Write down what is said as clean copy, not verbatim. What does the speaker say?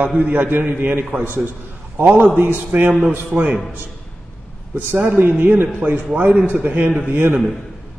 Who the identity of the Antichrist is. All of these fan those flames. But sadly, in the end, it plays right into the hand of the enemy.